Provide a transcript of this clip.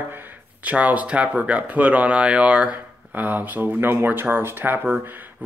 Charles Tapper got put on IR, so no more Charles Tapper.